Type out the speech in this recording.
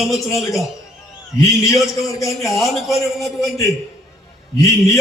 సంవత్సరాలుగా ఈ నియోజకవర్గాన్ని ఆనుకొని ఉన్నటువంటి ఈ.